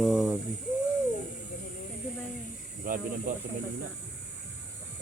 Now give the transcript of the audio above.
Grabe. Grabe ng baha sa Manila.